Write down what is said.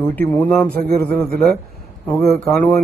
103-ാം സങ്കീർത്തനത്തിൽ നമുക്ക് കാണുവാൻ.